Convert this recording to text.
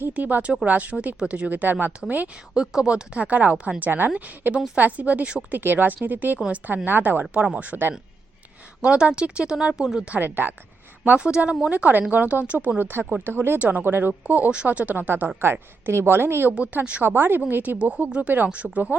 ইতিবাচক রাজনৈতিক প্রতিযোগিতার মাধ্যমে ঐক্যবদ্ধ থাকার আহ্বান জানান এবং ফ্যাসিবাদী শক্তিকে রাজনীতিতে কোনো স্থান না দেওয়ার পরামর্শ দেন। গণতান্ত্রিক চেতনার পুনরুদ্ধারের ডাক। মাহফুজ আলম মনে করেন, গণতন্ত্র পুনরুদ্ধার করতে হলে জনগণের ঐক্য ও সচেতনতা দরকার। তিনি বলেন, এই অভ্যুত্থান সবার এবং এটি বহু গ্রুপের অংশগ্রহণ।